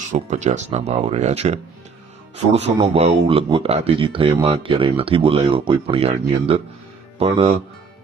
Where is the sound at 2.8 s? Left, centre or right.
Right.